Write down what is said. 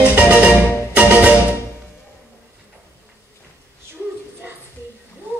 Чуть взяв свій.